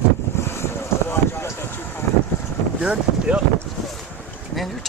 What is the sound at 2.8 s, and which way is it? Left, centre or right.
Speech, centre.